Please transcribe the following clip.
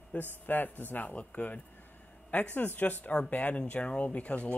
That does not look good. X's just are bad in general because